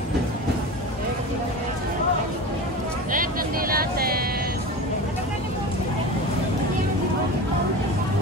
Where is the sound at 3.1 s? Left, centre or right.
Right.